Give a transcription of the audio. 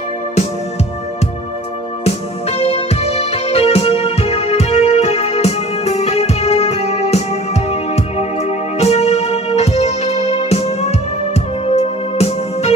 (no speech)